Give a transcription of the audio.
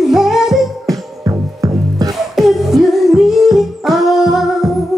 Have it if you need it all.